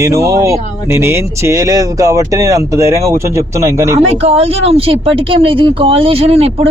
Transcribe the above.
నేనేం చేయలేదు కాబట్టి నేను అంత ధైర్యంగా కూర్చొని చెప్తున్నా. ఇంకా నీకు ఆమె కాల్ చేయి వంశీ, ఇప్పటికేం లేదు. కాల్ చేసి నేను ఎప్పుడు.